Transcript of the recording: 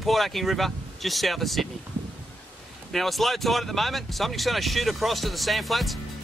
Port Hacking River, just south of Sydney. Now it's low tide at the moment, so I'm just going to shoot across to the sand flats.